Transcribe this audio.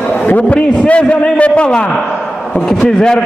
O Princesa eu nem vou falar. O que fizeram.